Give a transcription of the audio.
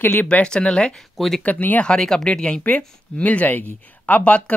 के लिए best channel है, कोई दिक्कत नहीं है, हर एक अपडेट यहीं पे मिल जाएगी। अब बात कर।